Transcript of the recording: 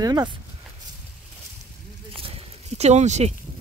Elmas. İçi onun şey.